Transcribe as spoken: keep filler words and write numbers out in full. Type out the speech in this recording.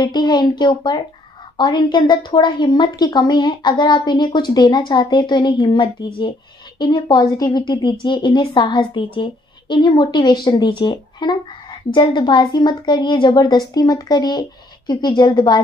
है इनके ऊपर और इनके अंदर थोड़ा हिम्मत की कमी है। अगर आप इन्हें कुछ देना चाहते हैं तो इन्हें हिम्मत दीजिए, इन्हें पॉजिटिविटी दीजिए, इन्हें साहस दीजिए, इन्हें मोटिवेशन दीजिए, है ना। जल्दबाजी मत करिए, ज़बरदस्ती मत करिए, क्योंकि जल्दबाजी।